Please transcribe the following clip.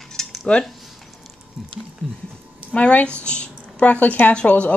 Good? My rice broccoli casserole is